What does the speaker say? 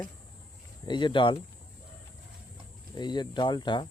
এই যে ডাল, এই যে ডালটা।